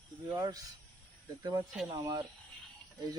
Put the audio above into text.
Viewers, দেখতে পাচ্ছেন আমার এই।